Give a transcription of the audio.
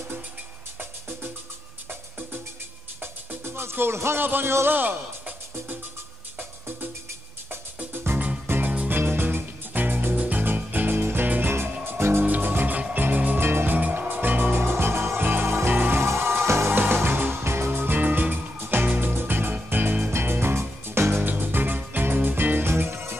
This one's called Hung Up on Your Love.